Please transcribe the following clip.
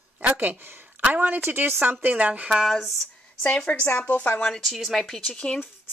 Okay, I wanted to do something that has, say for example, if I wanted to use my Peachy Keen